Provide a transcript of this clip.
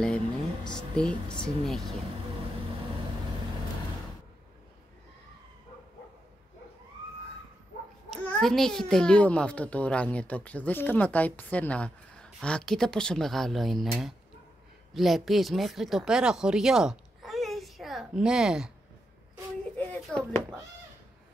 Λέμε στη συνέχεια. Δεν έχει τελείωμα αυτό το ουράνιο τόξο, δεν σταματάει πουθενά. Α, κοίτα πόσο μεγάλο είναι. Βλέπεις μέχρι το πέρα χωριό. Αλήθεια; Ναι. Γιατί δεν το βλέπα.